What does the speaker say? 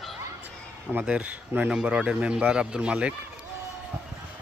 আমাদের 9 নম্বর ওয়ার্ডের মেম্বার আব্দুল মালেক।